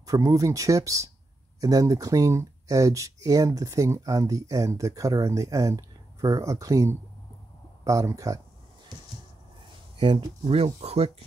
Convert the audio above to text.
For moving chips, and then the clean edge and the thing on the end, the cutter on the end, for a clean bottom cut. And real quick,